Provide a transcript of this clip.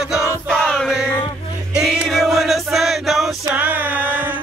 I'm falling, even when the sun don't shine.